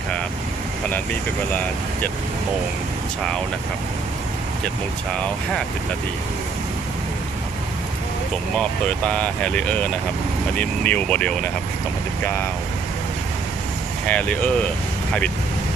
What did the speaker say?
ครับขณะนี้เป็นเวลา 7 โมงเช้านะครับ 7 โมงเช้า 50 นาที ส่งมอบ Toyota Harrier นะครับ อันนี้ New Model นะครับ 2019 Harrier Hybrid.